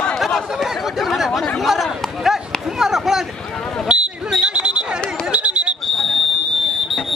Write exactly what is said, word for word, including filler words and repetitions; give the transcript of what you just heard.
சும்மா.